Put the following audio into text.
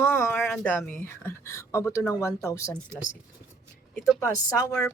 More, ang dami. Mabot to ng 1,000 plus ito. Ito pa, sour.